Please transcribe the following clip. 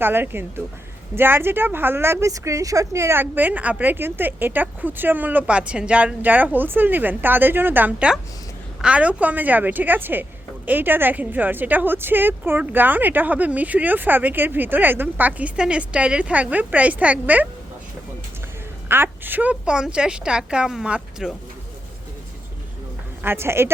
Colour কিন্তু। যার যেটা ভালো লাগবে স্ক্রিনশট নিয়ে রাখবেন। আপনারা কিন্তু এটা খুচরা মূল্য পাচ্ছেন, যারা হোলসেল নেবেন তাদের জন্য দামটা আরও কমে যাবে, ঠিক আছে? এইটা দেখেন ভিউয়ার্স, এটা হচ্ছে কোট গাউন, এটা হবে মিশরীয় ফ্যাব্রিকের ভিতর, একদম পাকিস্তানি স্টাইলের থাকবে। প্রাইস থাকবে 850 টাকা মাত্র। আচ্ছা, এটা।